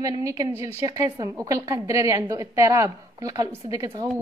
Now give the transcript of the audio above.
ملي كنجي لشي قسم وكنلقى الدراري عنده اضطراب، وكنلقى الأستاذة كتغوت.